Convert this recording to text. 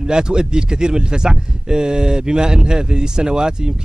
لا تؤدي الكثير من الفزع، بما أنها في السنوات يمكن.